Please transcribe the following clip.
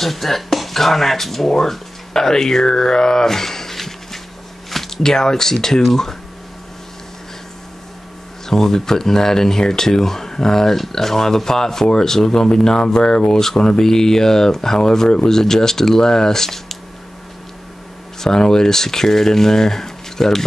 Took that Conax board out of your Galaxy 2. So we'll be putting that in here too. I don't have a pot for it, so it's going to be non-variable. It's going to be however it was adjusted last. Find a way to secure it in there. Got a